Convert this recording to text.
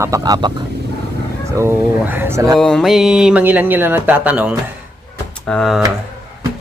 Apak-apak. So may mangilan-ngilan nagtatanong.